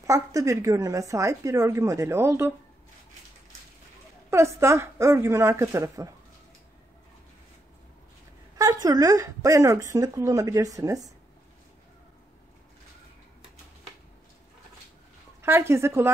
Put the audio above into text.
Farklı bir görünüme sahip bir örgü modeli oldu. Burası da örgümün arka tarafı. Her türlü bayan örgüsünde kullanabilirsiniz. Herkese kolay.